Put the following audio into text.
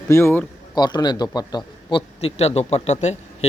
Pure কটনের দোপাট্টা, প্রত্যেকটা দোপাট্টাতে।